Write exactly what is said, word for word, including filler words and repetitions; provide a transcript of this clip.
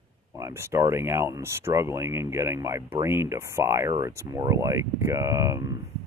When I'm starting out and struggling and getting my brain to fire, it's more like um,